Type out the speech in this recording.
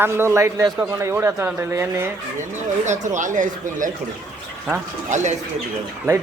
ఫ్యాన్లు లైట్లు వేసుకోకుండా ఎవడు వేస్తాడంట ఇవన్నీ? ఇవన్నీ ఎవడు వచ్చారు, వాళ్ళే అయిపోయింది ఇప్పుడు. ఆ? వాళ్ళే అయిపోయింది కదా. లైట్.